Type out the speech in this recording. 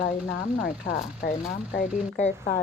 ลน้ำหน่อยค่ะ ไกลน้ำไกลดินไกลทราย